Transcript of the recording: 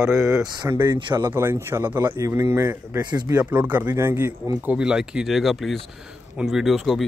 और संडे इंशाअल्लाह ताला इवनिंग में रेसेस भी अपलोड कर दी जाएंगी, उनको भी लाइक कीजिएगा प्लीज़, उन वीडियोस को भी।